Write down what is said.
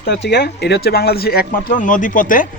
হচ্ছে গিয়ে, এটা হচ্ছে বাংলাদেশের একমাত্র নদী পথে।